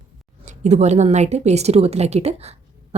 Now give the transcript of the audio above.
ഇതുപോലെ നന്നായിട്ട് പേസ്റ്റ് രൂപത്തിലാക്കിയിട്ട്.